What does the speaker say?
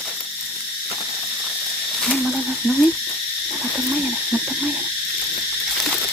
นั่นมาแล้วนะน้องมิ้น นั่นน่ะต้นไม้อะนะมันต้นไม้อะนะ